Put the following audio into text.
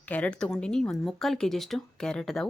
Carrot ತೊಗೊಂಡಿನಿ. ಒಂದು 3/4 ಕೆಜಿಯಷ್ಟು carrot ಅದಾವು.